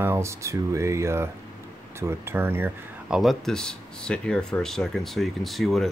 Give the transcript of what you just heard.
Miles to a turn here. I'll let this sit here for a second so you can see what it